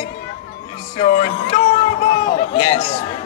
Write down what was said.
You're so adorable. Yes.